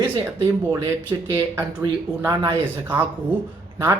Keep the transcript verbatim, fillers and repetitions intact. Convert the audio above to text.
စင်အသင်းဖော်လည်းဖြစ်တဲ့ Andre Onana ရဲ့စကားကိုနား